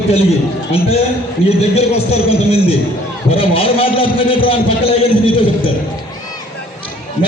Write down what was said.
కలిగి అంటే నీ దగ్గరకు వస్తారు కొంతమంది, వాడు మాట్లాడుతున్నాడు అని పక్కలేగేసి నీతో చెప్తారు.